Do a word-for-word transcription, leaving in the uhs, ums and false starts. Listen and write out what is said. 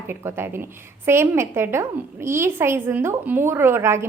ಇಟ್ಕೋತಾ ಇದ್ದೀನಿ. Same method, ಈ ಸೈಜಿಂದು ಮೂರು ರಾಗಿ.